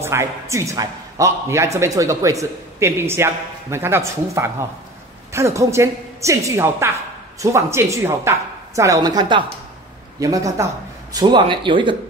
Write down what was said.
材聚财。好，你来这边做一个柜子、电冰箱。我们看到厨房哈，它的空间间距好大，厨房间距好大。再来，我们看到有没有看到厨房呢？有一个。